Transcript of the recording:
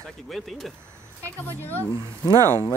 Será que aguenta ainda? Quer que eu vou de novo? Não.